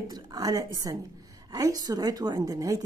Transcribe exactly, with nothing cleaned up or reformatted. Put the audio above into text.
على الثانية. عايز سرعته عند نهاية.